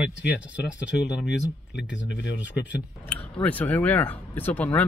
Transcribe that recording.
Right, yeah, so that's the tool that I'm using. Link is in the video description. Alright, so here we are. It's up on